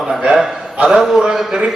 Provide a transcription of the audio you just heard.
ಅಂದಂಗ ಅದ ಊರಾಗ ಕರಿ.